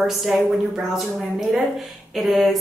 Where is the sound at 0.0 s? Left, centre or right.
Centre.